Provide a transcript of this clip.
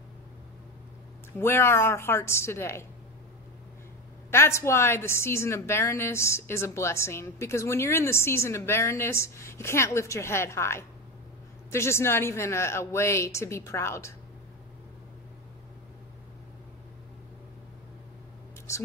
Where are our hearts today? That's why the season of barrenness is a blessing, because when you're in the season of barrenness, you can't lift your head high. There's just not even a way to be proud. So